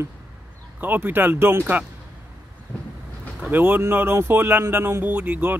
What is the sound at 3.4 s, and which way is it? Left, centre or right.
A man's voice, right.